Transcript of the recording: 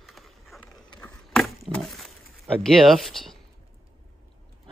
A gift.